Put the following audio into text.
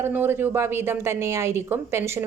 600 രൂപ വീതം തന്നെയായിരിക്കും പെൻഷൻ.